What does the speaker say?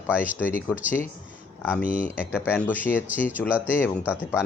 পায়েস তৈরি করছি। আমি একটা প্যান বসিয়েছি চুলাতে এবং তাতে পানি।